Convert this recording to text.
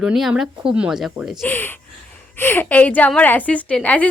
নিয়ে আমরা খুব মজা করেছি। এই যে আমার অ্যাসিস্ট্যান্ট।